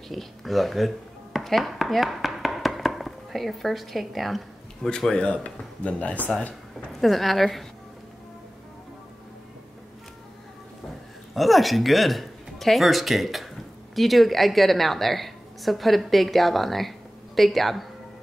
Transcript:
Is that good? Okay, yep. Put your first cake down. Which way up? The nice side? Doesn't matter. That's actually good. Okay. First cake. You do a good amount there. So put a big dab on there. Big dab.